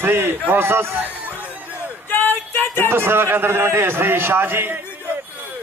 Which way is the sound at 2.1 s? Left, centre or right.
Left.